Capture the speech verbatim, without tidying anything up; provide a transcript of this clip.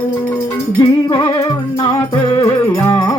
জীবন না।